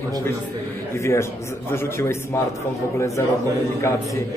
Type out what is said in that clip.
I mówisz, i wiesz, wyrzuciłeś smartfon, w ogóle zero komunikacji.